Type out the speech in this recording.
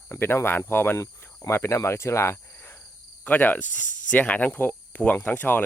มันเป็นน้ำหวานพอมันออกมาเป็นน้ำหวานเชื้อรา ก็จะเสียหายทั้งพวงทั้งช่อเลย